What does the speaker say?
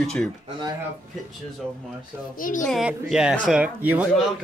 YouTube. And I have pictures of myself. Yeah, so you.